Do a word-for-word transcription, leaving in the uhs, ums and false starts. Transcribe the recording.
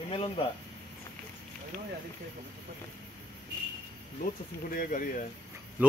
Melon ba. Load sasung gari ya.